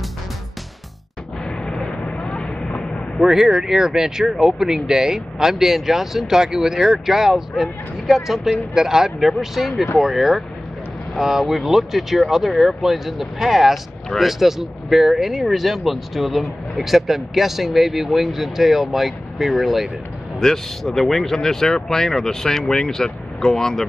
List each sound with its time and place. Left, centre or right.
1.4 s vehicle: centre
3.2 s speech: centre
20.3 s speech: centre